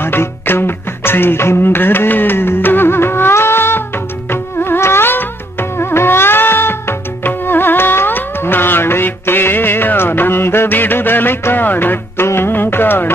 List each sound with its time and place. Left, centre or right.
0.0 s music: left